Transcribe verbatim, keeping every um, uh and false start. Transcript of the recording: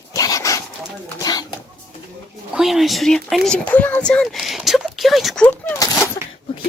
Gel hemen. Gel. Koy hemen şuraya. Anneciğim koy alacaksın. Çabuk ya, hiç korkmuyor musun sen? Bakayım.